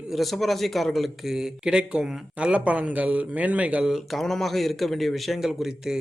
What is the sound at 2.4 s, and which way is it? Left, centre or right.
A man's voice, right.